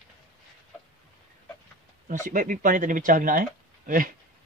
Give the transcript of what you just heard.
Nasib baik pipa ni tak dipecah kena eh.